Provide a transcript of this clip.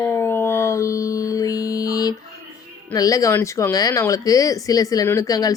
நல்லா கவனிச்சுக்கோங்க. நான் உங்களுக்கு சில சில நுணுக்கங்கள்.